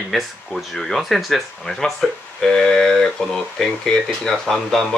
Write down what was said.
メス54センチです。お願いします。この典型的な三段。